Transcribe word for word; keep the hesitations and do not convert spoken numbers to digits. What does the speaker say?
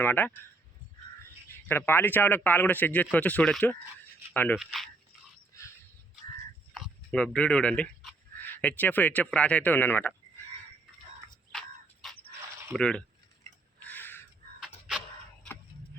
అనమాట. ఇక్కడ పాలి చావులకు పాలు కూడా చెక్ చేసుకోవచ్చు, చూడొచ్చు. అండ్ ఇంకో బ్రీడ్ చూడండి, HF HF cross అయితే ఉందన్నమాట బ్రీడ్.